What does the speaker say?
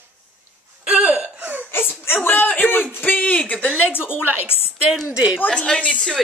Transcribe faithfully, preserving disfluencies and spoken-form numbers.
Ugh. It's, it was No, it was big. The legs were all like extended. That's only two.